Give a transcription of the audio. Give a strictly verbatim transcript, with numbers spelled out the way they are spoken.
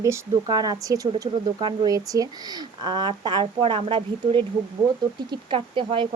বেশ দোকান আছে, ছোট ছোট দোকান রয়েছে। আর তারপর আমরা ভিতরে ঢুকবো, তো টিকিট কাটতে হয়।